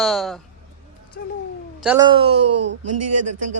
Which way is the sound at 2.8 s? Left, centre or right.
Right.